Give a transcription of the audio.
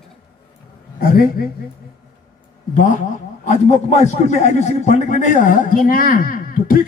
अरे वाह, आज मोकमा स्कूल में एजुकेशन पढ़ने के लिए नहीं आया है? जी ना। तो ठीक।